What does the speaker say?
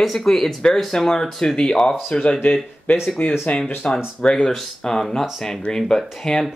Basically, it's very similar to the officers I did. Basically the same, just on regular, not sand green, but tan.